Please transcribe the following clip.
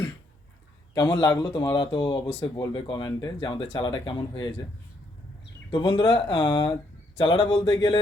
কেমন লাগলো তোমরা তো অবশ্যই বলবে কমেন্টে যে আমাদের চালাটা কেমন হয়েছে। তো বন্ধুরা, চালাটা বলতে গেলে।